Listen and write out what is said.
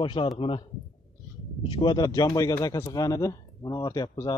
Boshladik mana. 3 kvadrat Jomboyga zakaz qilgan edi. Mana ortyapmiz.